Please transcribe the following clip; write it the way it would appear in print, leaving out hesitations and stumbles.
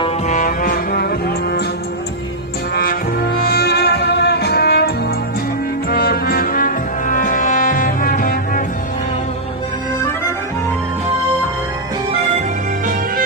(no speech)